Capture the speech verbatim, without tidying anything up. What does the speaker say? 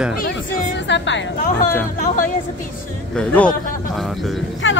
必吃三百了。饶河饶河夜市必吃。对，若啊对。看。